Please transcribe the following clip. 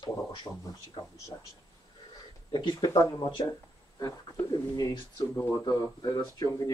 Sporo osiągnąć ciekawych rzeczy. Jakieś pytania macie? W którym miejscu było to rozciągnięcie?